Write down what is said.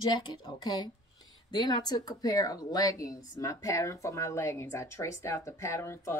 Jacket, okay. Then I took a pair of leggings, my pattern for my leggings. I traced out the pattern for